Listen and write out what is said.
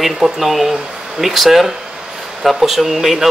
Input ng mixer, tapos yung main.